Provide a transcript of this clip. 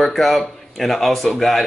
Workout, and I also got